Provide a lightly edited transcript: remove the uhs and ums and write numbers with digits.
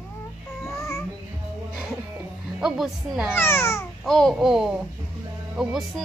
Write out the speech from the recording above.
Ubos na. Oo. Ubos na.